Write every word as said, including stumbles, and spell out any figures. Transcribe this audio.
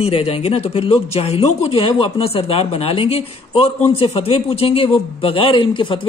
रह जाएंगे ना, तो फिर लोग जाहिलों को जो है वो अपना सरदार बना लेंगे और उनसे फतवे पूछेंगे, वो बगैर इल्म के फतवे।